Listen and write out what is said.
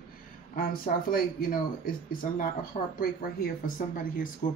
So I feel like, you know, it's a lot of heartbreak right here for somebody here, Scorpio.